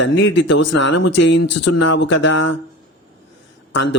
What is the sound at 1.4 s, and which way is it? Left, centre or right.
Speech, left.